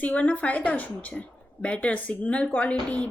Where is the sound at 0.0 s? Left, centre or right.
Left.